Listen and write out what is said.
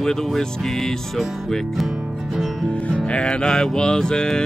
With a whiskey so quick, and I wasn't.